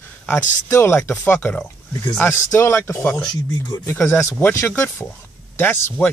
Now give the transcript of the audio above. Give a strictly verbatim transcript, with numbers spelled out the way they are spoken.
I'd still like to fuck her, though. Because I still like to fuck her. She'd be good for. Because that's what you're good for. That's what.